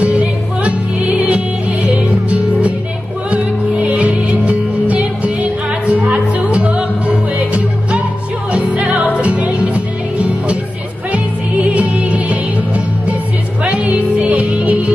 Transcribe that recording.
It ain't working, it ain't working. And when I try to walk away, you hurt yourself to make me stay. This is crazy, this is crazy.